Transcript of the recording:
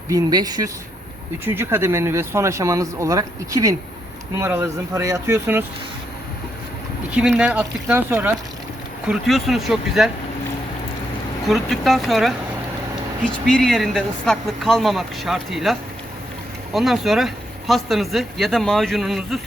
1500. Üçüncü kademenin ve son aşamanız olarak 2000 numaralı zımparayı atıyorsunuz. 2000'den attıktan sonra kurutuyorsunuz çok güzel. Kuruttuktan sonra hiçbir yerinde ıslaklık kalmamak şartıyla ondan sonra pastanızı ya da macununuzu.